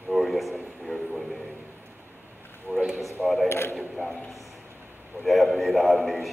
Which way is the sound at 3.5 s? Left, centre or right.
Left.